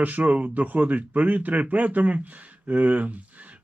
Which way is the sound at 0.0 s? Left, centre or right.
Right.